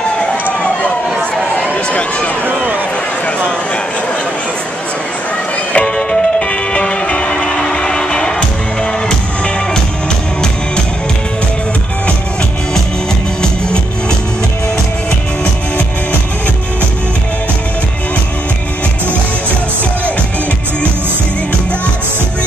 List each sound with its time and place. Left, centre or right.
0.2 s emergency vehicle: left
1.9 s speech: left
2.5 s a sound: right
5.7 s music: left
5.9 s music: centre